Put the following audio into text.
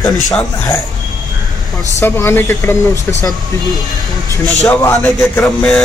का निशान है। और सब आने के क्रम में उसके साथ शव आने के क्रम में।